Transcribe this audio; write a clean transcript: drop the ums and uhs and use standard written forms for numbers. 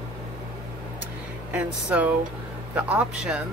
And so the options.